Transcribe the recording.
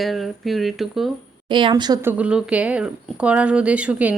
পিউরিটুকু। এই আমসত্ত্বগুলোকে কড়া রোদে শুকিয়ে।